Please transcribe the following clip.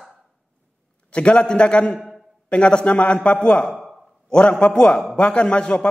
Segala tindakan pengatasnamaan Papua, orang Papua, bahkan mahasiswa.